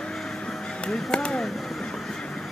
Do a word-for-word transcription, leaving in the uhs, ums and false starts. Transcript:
Three times.